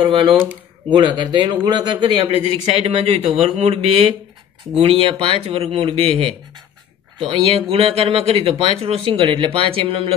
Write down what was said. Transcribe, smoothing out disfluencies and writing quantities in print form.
કરવાનો ગુણાકાર. તો એનો ગુણાકાર કરીએ આપણે જરીક સાઈડમાં જોઈએ તો વર્ગમૂળ 2 ગુણ્યા 5 વર્ગમૂળ 2 છે. તો અહીંયા ગુણાકારમાં કરી તો 5 રો સિંગલ એટલે 5 એમને.